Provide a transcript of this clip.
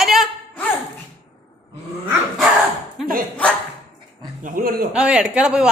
ഇടയ്ക്കടെ പോയി.